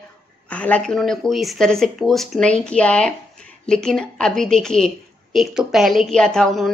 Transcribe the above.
हालांकि उन्होंने कोई इस तरह से पोस्ट नहीं किया है, लेकिन अभी देखिए, एक तो पहले किया था उन्होंने।